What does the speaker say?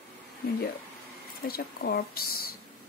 Ini dia Facha Corps.